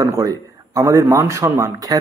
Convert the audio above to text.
করে, আমাদের মান সম্মান, খ্যাতি।